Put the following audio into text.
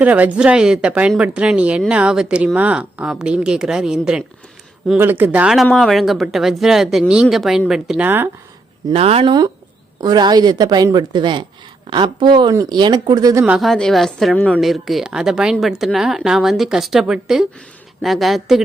வஜ்ராயுதத்தை பயன்படுத்தினா நீ என்ன ஆவ தெரியுமா அப்படின்னு கேட்குறார் இந்திரன். உங்களுக்கு தானமாக வழங்கப்பட்ட வஜ்ராயுதத்தை நீங்கள் பயன்படுத்தினா நானும் ஒரு ஆயுதத்தை பயன்படுத்துவேன். அப்போது எனக்கு கொடுத்தது மகாதேவ அஸ்திரம்னு ஒன்று இருக்குது. அதை பயன்படுத்தினா நான் வந்து கஷ்டப்பட்டு நான் கற்றுக்கிட்ட.